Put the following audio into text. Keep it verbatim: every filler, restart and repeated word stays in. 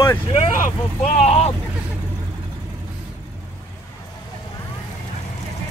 Kör för fan!